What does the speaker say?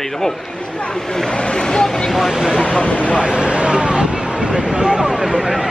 The walk.